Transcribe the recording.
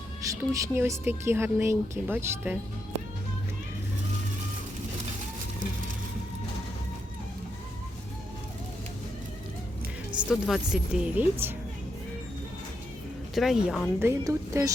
Штучні ось такі гарненькі, бачите? 129. Троянди йдуть теж.